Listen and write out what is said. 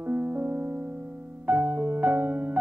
(no speech)